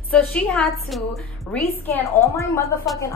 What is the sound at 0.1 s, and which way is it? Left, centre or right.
A woman's voice, centre.